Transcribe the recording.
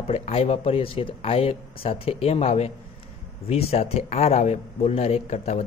આપણે આઈ વાપરીએ છીએ તો આઈ સાથે એમ આવે, વી સાથે આર આવે, બોલનાર એક કરતાં.